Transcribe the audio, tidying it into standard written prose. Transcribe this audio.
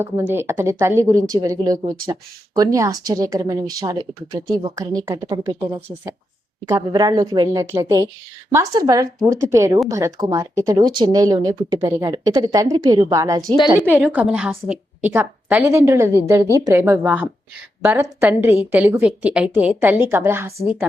ముందే అతడి తల్లి గురించి వెలుగులోకి వచ్చిన కొన్ని ఆశ్చర్యకరమైన విషయాలు ఇప్పుడు ప్రతి ఒక్కరిని కంటతడి పెట్టేలా చేశాయి. ఇక వివరాల్లోకి వెళ్ళినట్లయితే మాస్టర్ భరత్ పూర్తి పేరు భరత్ కుమార్. ఇతడు చెన్నైలోనే పుట్టి పెరిగాడు. ఇతడి తండ్రి పేరు బాలాజీ, తల్లి పేరు కమలహాసిని. ఇక తల్లిదండ్రుల ఇద్దరిది ప్రేమ వివాహం. భరత్ తండ్రి తెలుగు వ్యక్తి అయితే తల్లి కమలహాసిని.